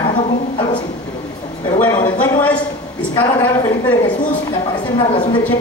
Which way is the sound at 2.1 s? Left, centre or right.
Centre.